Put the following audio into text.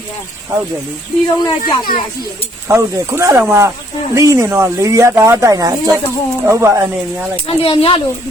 ဟုတ်တယ်လေ။ ပြီးတော့လည်းကြာပြရှိတယ်လေ။ ဟုတ်တယ်ခုနကတော့မှလီးနေတော့လေပြားတအားတိုက်နေတာဟုတ်ပါအနေများလိုက် အန်တရများလို့။